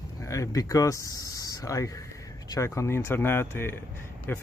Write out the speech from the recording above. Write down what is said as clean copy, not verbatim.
Because I check on the internet, if